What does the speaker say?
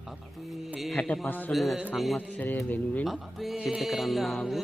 65 වන සංවත්සරය වෙනුවෙන් සිද්ධ කරන්නා වූ.